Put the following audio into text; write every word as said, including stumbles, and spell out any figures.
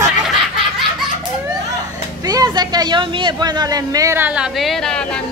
Fíjese que yo, bueno, a la Esmera, a la Vera, a la